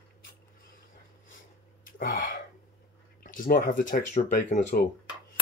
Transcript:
Does not have the texture of bacon at all.